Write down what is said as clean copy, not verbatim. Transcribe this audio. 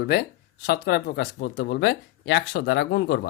বলবে, শতকরায় প্রকাশ করতে বলবে, 100 দ্বারা গুণ করবা।